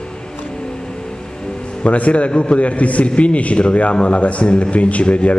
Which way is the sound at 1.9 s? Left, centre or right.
Left.